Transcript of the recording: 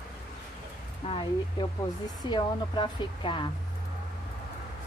Aí eu posiciono pra ficar.